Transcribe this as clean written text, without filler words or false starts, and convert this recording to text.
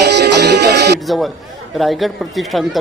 अंबिका स्वीटजवळ रायगड प्रतिष्ठानतर्फे.